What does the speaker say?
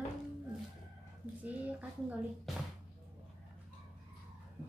Ntxim qab kawg nkaus li.